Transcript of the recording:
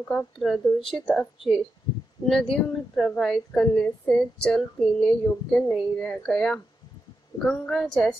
का प्रदूषित अवशेष नदियों में प्रवाहित करने से जल पीने योग्य नहीं रह गया। गंगा जैसे।